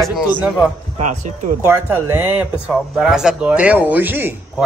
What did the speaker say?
De tudo, né, vó? Faço de tudo. Corta lenha, pessoal. Braço dói. Mas até hoje?